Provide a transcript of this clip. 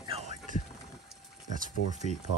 Know it. That's 4 feet, Paul.